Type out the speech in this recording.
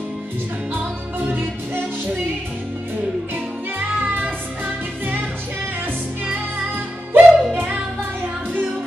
Что он будет вечным, и мне станет легче с ним. Белая вьюга.